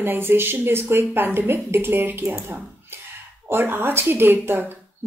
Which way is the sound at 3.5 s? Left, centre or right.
Right.